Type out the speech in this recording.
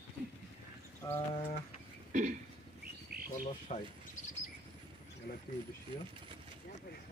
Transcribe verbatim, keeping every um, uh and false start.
Kolosai T A D C o.